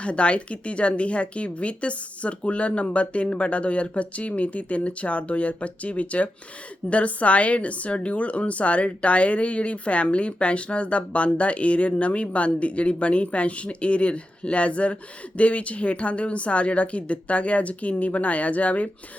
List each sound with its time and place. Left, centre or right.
0.0 s a woman's voice: left